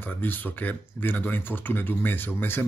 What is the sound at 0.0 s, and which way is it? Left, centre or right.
Speech, left.